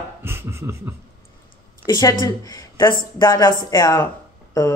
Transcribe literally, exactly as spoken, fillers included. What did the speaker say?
Ich hätte das, da das R.